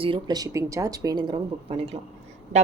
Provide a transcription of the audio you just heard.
Plus shipping charge. வேணுங்கிறவங்க book பண்ணிக்கலாம்.